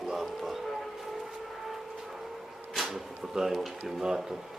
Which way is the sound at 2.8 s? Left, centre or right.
Centre.